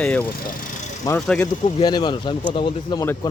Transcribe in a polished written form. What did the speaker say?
এই অবস্থা। মানুষটা কিন্তু খুব জ্ঞানী মানুষ, আমি কথা বলতেছিলাম অনেকক্ষণ।